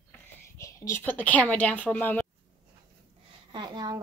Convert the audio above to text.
I just put the camera down for a moment. Alright, now I'm